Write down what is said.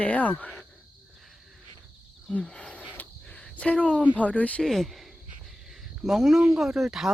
새로운 버릇이 먹는 거를 다.